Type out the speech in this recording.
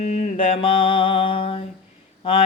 ആനന്ദമായി.